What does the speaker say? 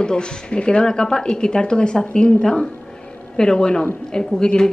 Dos. Le queda una capa y quitar toda esa cinta. Pero bueno, el cookie tiene que